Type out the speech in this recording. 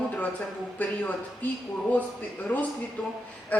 Мудрого це був період піку, розквіту.